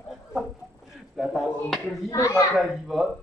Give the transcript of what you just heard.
자, 다음. 그럼 2번 갑니다. 2번.